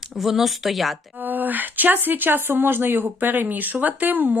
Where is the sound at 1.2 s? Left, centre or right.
Right.